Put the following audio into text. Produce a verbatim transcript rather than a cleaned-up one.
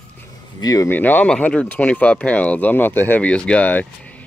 View of me. Now I'm a hundred twenty-five pounds. I'm not the heaviest guy.